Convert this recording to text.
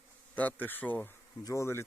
Та ти що, бджоли.